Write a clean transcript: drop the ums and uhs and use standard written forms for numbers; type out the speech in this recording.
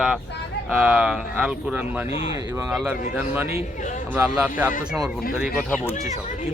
আল কোরআন মানি এবং আল্লাহর বিধান মানি, আমরা আল্লাহতে আত্মসমর্পণ করি, এই কথা বলছে সবাই।